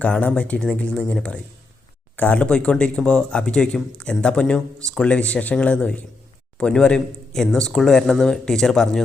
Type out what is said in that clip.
കാണാൻ പറ്റിയിരുന്നെങ്കിൽ എന്നിങ്ങനെ പറയും. കാറിൽ പോയിക്കൊണ്ടിരിക്കുമ്പോൾ അഭി ചോദിക്കും, എന്താ പൊന്നു സ്കൂളിലെ വിശേഷങ്ങളെന്ന് ചോദിക്കും. പൊന്നു പറയും, എന്നും സ്കൂളിൽ വരണമെന്ന് ടീച്ചർ പറഞ്ഞു.